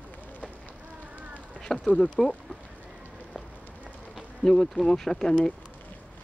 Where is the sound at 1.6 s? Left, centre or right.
Centre.